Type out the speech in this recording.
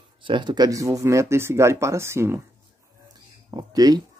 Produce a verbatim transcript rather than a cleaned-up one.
Certo? Que é o desenvolvimento desse galho para cima. Ok?